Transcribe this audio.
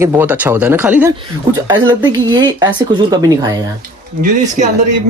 बहुत अच्छा होता है ना खालिद, कुछ ऐसा लगता है कि ये ऐसे खजूर कभी नहीं खाया यार। ये इसके अंदर ये।